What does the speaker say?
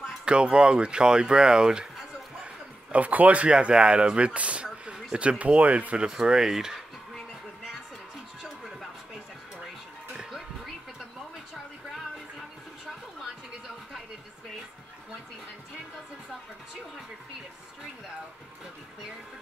go wrong with Charlie Brown. Of course we have to add him. It's important for the parade. Agreement with NASA to teach children about space exploration. Good grief, at the moment Charlie Brown is having some trouble launching his own kite into space. Once he untangles himself from 200 feet of string, though, he'll be cleared for